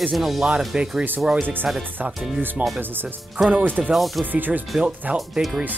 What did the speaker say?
Is in a lot of bakeries, so we're always excited to talk to new small businesses. Cronote was developed with features built to help bakeries